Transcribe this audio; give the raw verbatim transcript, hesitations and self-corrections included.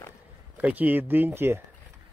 Какие дыньки.